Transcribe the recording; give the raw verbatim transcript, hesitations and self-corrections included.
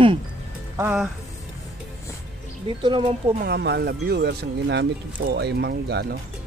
Ah, dito naman po mga mahal na viewers, ang ginamit po ay mangga, no?